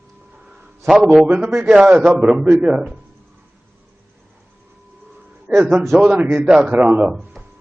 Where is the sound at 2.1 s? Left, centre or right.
Centre.